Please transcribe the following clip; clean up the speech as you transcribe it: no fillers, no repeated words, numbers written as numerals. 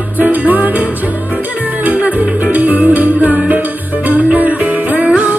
절망의 작은 악마들이 우린 걸 몰라.